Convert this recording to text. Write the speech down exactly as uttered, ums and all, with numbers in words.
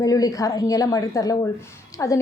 ಬೆಳ್ಳುಳ್ಳಿ ಖಾರ ಹೀಗೆಲ್ಲ ಮಾಡಿರ್ತಾರಲ್ಲ ಒ ಅದನ್ನು.